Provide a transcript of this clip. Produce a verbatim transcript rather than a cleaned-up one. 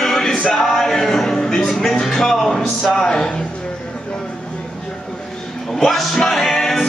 Desire this mythical messiah. I wash my hands.